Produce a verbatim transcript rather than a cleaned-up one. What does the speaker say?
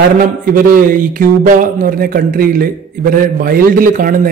കാരണം ഇവർ ഈ ക്യൂബ എന്ന് പറഞ്ഞ കൺട്രിയിൽ ഇവരെ വൈൽഡിൽ കാണുന്ന.